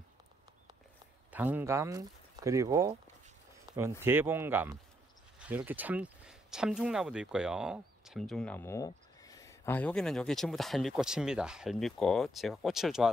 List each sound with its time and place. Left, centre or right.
1.3 s speech: centre
4.0 s speech: centre